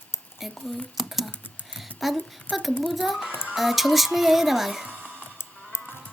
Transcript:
Egorka. Ben bakın burada çalışma yeri de var.